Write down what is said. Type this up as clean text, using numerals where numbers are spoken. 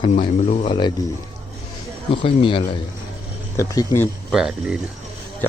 อันใหม่ไม่รู้อะไรดี ไม่ค่อยมีอะไร แต่พริกนี่แปลกดีนะจะ